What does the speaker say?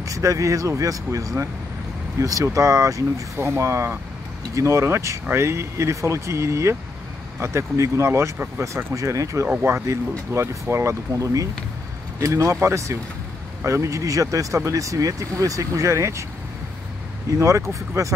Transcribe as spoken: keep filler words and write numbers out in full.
Que se deve resolver as coisas, né? E o senhor tá agindo de forma ignorante. Aí ele falou que iria até comigo na loja para conversar com o gerente. Eu aguardei ele do lado de fora lá do condomínio. Ele não apareceu. Aí eu me dirigi até o estabelecimento e conversei com o gerente. E na hora que eu fui conversar